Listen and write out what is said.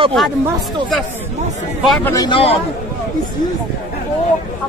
Had muscles. Yes. Muscles Bible. Is used for.